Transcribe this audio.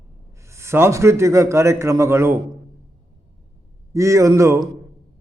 ಸಾಂಸ್ಕೃತಿಕ ಕಾರ್ಯಕ್ರಮಗಳು ಈ ಒಂದು.